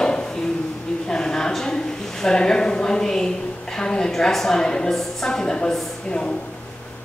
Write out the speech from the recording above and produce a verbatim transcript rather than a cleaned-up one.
You, you can't imagine. But I remember one day having a dress on, and it was something that was, you know,